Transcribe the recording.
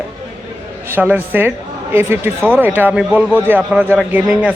সালের set A54। এটা আমি বলবো যে আপনারা যারা গেমিং।